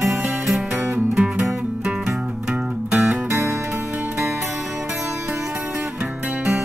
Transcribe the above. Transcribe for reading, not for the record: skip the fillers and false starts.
(no speech)